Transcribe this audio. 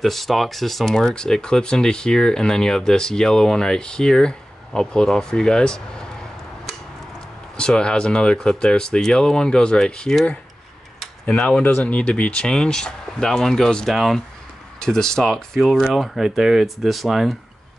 The stock system works. It clips into here, and then you have this yellow one right here. I'll pull it off for you guys. So it has another clip there. So the yellow one goes right here, and that one doesn't need to be changed. That one goes down to the stock fuel rail right there. It's this line.